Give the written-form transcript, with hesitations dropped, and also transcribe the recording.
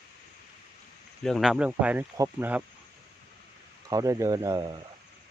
เรื่องน้ำเรื่องไฟนั้นครบนะครับ เขาได้เดิน